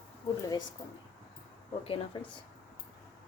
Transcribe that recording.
గుడ్లు వేసుకోండి. ఓకేనా ఫ్రెండ్స్?